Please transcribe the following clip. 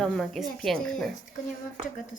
Domek jest piękny. Jest, tylko nie wiem, od czego to.